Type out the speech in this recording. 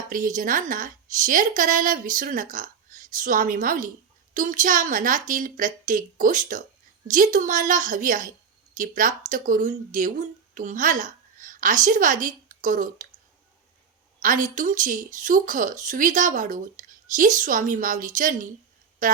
प्रियजनांना share करायला विसरू नका. स्वामी माऊली तुमच्या मनातील प्रत्येक गोष्ट जी तुम्हाला हवी आहे ती प्राप्त करून देऊन तुम्हाला आशीर्वादित करोत आणि तुमची सुख सुविधा वाढवत, ही स्वामी माऊली चरणी.